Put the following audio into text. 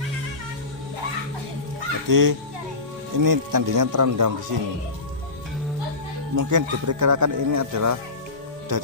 Jadi ini candinya terendam di sini. Mungkin diperkirakan ini adalah dari